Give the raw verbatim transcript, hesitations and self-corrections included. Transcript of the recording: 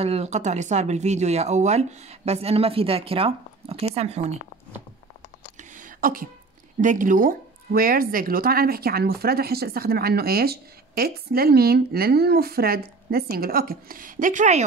القطع اللي صار بالفيديو يا أول، بس لأنه ما في ذاكرة، okay، سامحوني. Okay، the glue، where's the glue؟ طبعا أنا بحكي عن مفرد، رح استخدم عنه إيش؟ It's للمين؟ للمفرد، لل singular. Okay، the crayon.